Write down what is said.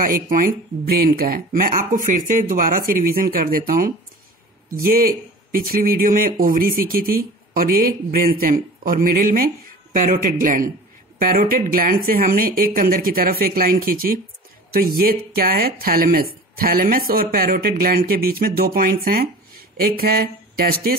एक point brain का है। मैं आपको फिर से दोबारा से रिवीजन कर देता हूं। ये पिछली वीडियो में ओवरी सीखी थी और ये ब्रेन स्टेम और मिडिल में parotid gland. Parotid gland से हमने एक अंदर की तरफ एक लाइन खींची, तो ये क्या है, थैलेमस। थैलेमस और पैरोटिड ग्लैंड के बीच में दो पॉइंट्स हैं, एक है टेस्टिस।